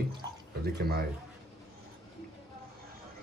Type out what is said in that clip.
خليكي معايا.